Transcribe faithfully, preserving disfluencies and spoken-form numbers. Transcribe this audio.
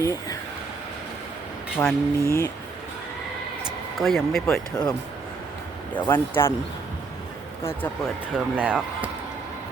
วันนี้ ก็ยังไม่เปิดเทอม เดี๋ยววันจันทร์ ก็จะเปิดเทอมแล้ว